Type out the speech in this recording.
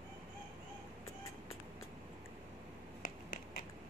(no speech)